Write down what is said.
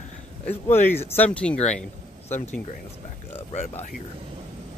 What is it? 17 grain. 17 grain. Let's back up right about here.